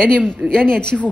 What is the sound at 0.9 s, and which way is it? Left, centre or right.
Speech, centre.